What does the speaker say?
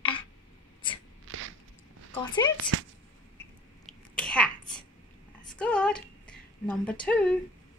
A, T. Got it? Cat. That's good. Number 2.